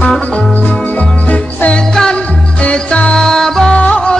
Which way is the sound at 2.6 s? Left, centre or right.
Left.